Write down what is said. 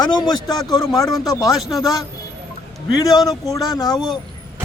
ಬಾನು ಮುಷ್ತಾಕ್ ಅವರು ಮಾಡುವಂಥ ಭಾಷಣದ ವಿಡಿಯೋನು ಕೂಡ ನಾವು.